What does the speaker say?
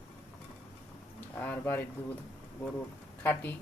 আর বাড়ির দুধ গরুর খাঁটি।